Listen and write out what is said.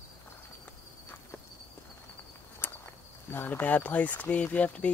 Not a bad place to be if you have to be